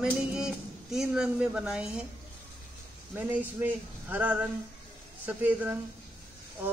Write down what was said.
मैंने ये 3 रंग में बनाए हैं। मैंने इसमें हरा रंग, सफ़ेद रंग।